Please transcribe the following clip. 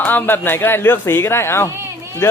เอาแบบไหนก็ได้เลือกสีก็ได้เอา